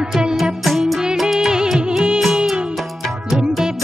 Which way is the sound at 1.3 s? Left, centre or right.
Centre.